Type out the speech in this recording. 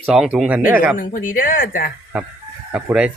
สองถุงหันเด้อครับ หนึ่งพอดีเด้อจ้ะ ครับผู้ใด